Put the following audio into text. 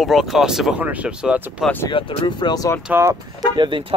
Overall cost of ownership, so that's a plus. You got the roof rails on top. You have the entire